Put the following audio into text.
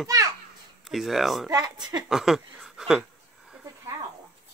He's howling. That. It's a cow.